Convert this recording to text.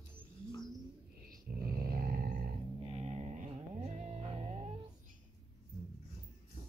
(no speech)